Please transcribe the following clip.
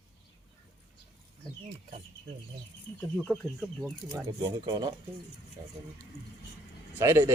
ครับ มันก็อยู่ก็ขึ้นกับดวงคือว่า กับดวงคือเก่าเนาะ ครับผม ใส่ได้